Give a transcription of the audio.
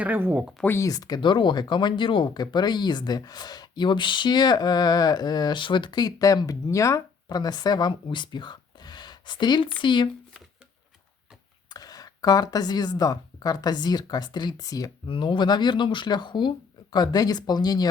Ривок, поїздки, дороги, командировки, переїзди. І взагалі швидкий темп дня принесе вам успіх. Стрільці. Карта звізда, карта зірка, стрільці. Ну, ви на вірному шляху. День исполнения.